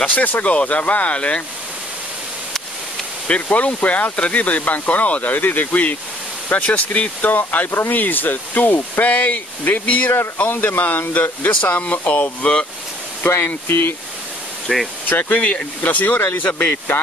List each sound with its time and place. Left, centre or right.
0.1 s speech: left
3.3 s speech: left
9.0 s speech: left
10.5 s speech: left
10.8 s speech: left
11.6 s speech: left
13.7 s speech: left
14.7 s speech: centre
15.0 s speech: left
15.4 s speech: left
16.2 s speech: left
16.4 s speech: left